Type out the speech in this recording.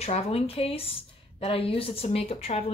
Traveling case that I use. It's a makeup traveling.